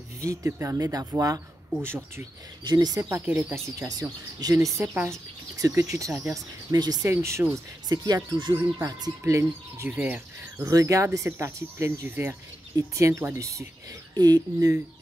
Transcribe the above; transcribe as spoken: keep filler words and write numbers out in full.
Vie te permet d'avoir aujourd'hui. Je ne sais pas quelle est ta situation. Je ne sais pas ce que tu traverses, mais je sais une chose, c'est qu'il y a toujours une partie pleine du verre. Regarde cette partie pleine du verre et tiens-toi dessus. Et ne